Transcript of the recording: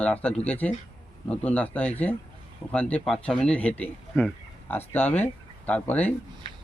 রাস্তা ঢুকেছে, নতুন রাস্তা হয়েছে, ওখান থেকে 5-6 মিনিট হেঁটে আসতে হবে। তারপরে।